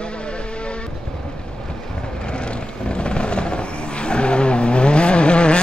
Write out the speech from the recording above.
(no speech)